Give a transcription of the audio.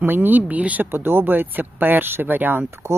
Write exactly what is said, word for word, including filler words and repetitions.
Мені більше подобається перший варіант, коли